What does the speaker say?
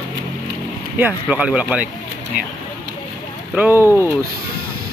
Ya, 10 kali bolak-balik. Ya. Terus.